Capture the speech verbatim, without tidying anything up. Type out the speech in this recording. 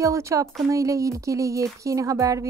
Yalı Çapkını ile ilgili yepyeni haber.